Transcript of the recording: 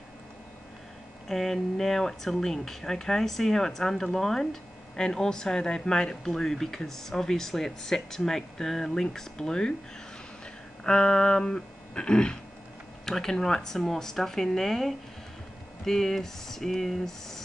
And now it's a link. Okay, see how it's underlined? And also they've made it blue because obviously it's set to make the links blue. I can write some more stuff in there. This is